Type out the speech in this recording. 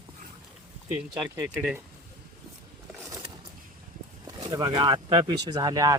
तीन चार खेकडे. हे बघा, आत्ता पिशवी झाल्या.